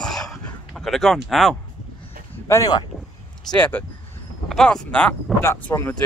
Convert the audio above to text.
I could have gone now. But anyway, so yeah, but apart from that, that's what I'm going to do.